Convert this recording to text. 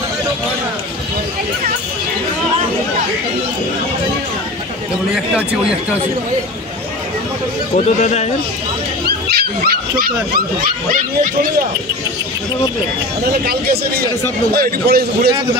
দেখুন, এই একটা আছে, ওই একটা আছে। কত দাদা এর? নিয়ে চলে যাও, নাহলে কালকে এসে নিয়ে যাও। একটু পরে এসে ঘুরে এসে।